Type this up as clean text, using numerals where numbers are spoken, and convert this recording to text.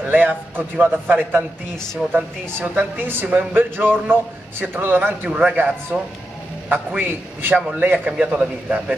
Lei ha continuato a fare tantissimo, tantissimo, tantissimo e un bel giorno si è trovato davanti un ragazzo a cui, diciamo, lei ha cambiato la vita.